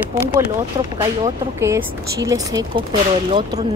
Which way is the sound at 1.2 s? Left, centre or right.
Centre.